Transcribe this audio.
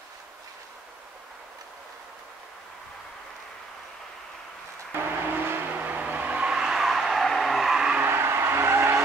(no speech)